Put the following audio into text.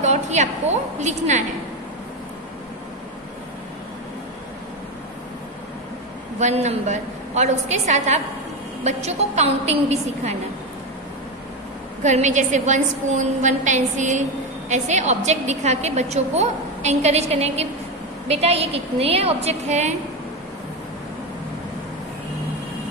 Dot ही आपको लिखना है। 1 नंबर। और उसके साथ आप बच्चों को काउंटिंग भी सिखाना। घर में जैसे 1 स्पून, 1 पेंसिल, ऐसे ऑब्जेक्ट दिखा के बच्चों को एंकरेज करना है कि बेटा ये कितने ऑब्जेक्ट है।